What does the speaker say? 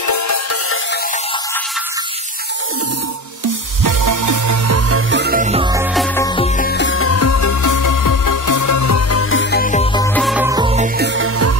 (no speech)